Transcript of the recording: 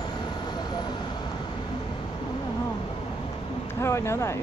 What the hell? How do I know that?